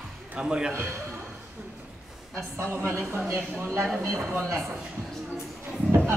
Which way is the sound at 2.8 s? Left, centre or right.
Right.